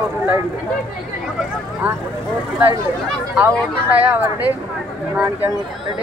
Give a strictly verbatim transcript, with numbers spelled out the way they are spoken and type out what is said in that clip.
വോട്ടുണ്ടായിട്ടുണ്ട്. ആ വോട്ടുണ്ടായിട്ടുണ്ട്. ആ വോട്ടുണ്ടായ അവരുടെയും മാണിക്യങ്ങളുടെ.